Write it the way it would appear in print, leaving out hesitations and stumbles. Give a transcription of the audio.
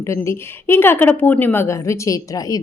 ఉంటుంది. ఇంకా అక్కడ పూర్ణిమ గారు, చైత్ర.